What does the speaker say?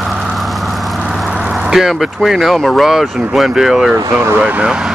Okay, I'm between El Mirage and Glendale, Arizona right now.